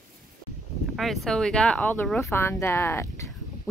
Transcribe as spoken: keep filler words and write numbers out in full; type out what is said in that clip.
All right, so we got all the roof on that.